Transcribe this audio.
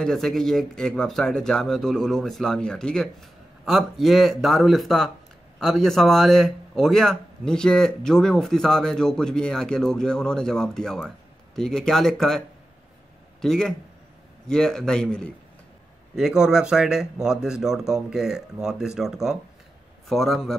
जैसे कि ये एक वेबसाइट है जामिअतुल उलूम इस्लामिया, ठीक है। अब ये दारुल इफ्ता, अब ये सवाल है, हो गया। नीचे जो भी मुफ्ती साहब हैं, जो कुछ भी हैं यहाँ के लोग जो है, उन्होंने जवाब दिया हुआ है, ठीक है। क्या लिखा है, ठीक है, ये नहीं मिली। एक और वेबसाइट है muhaddis.com के, muhaddis.com forum.